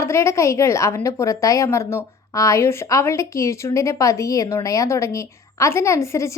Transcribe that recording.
ആർദ്രയുടെ കൈകൾ അവന്റെ പുറത്തായി അമർന്നു. ആയുഷ് അവളുടെ കീഴ്ചുണ്ടിനെ പതിയെ നുണയാൻ തുടങ്ങി. അതിനനുസരിച്ച്.